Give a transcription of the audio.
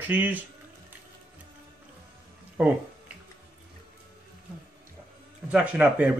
Cheese. Oh, it's actually not bad.